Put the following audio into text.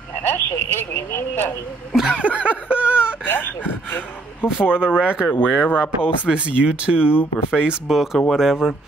Now that shit ignorant. That shit ignorant. For the record, wherever I post this, YouTube or Facebook or whatever,